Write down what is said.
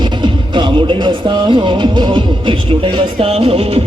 కాముడై వస్తానో కృష్ణుడై వస్తానో.